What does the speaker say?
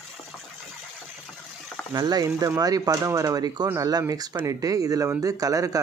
நல்லா இந்த மாதிரி பதம் வர வரைக்கும் நல்லா மிக்ஸ் பண்ணிவிட்டு இதில் வந்து கலருக்காக.